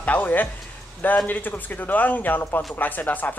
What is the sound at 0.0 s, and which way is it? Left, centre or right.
Speech, left.